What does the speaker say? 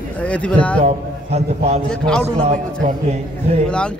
यति बेला check out हुन पुगेको छ। यति बेला।